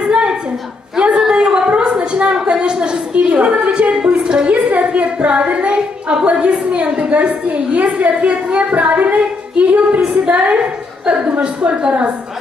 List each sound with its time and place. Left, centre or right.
0.0 s a sound: right
2.3 s a woman's voice: right
4.6 s a woman's voice: right
9.2 s singing: right
10.2 s a woman's voice: right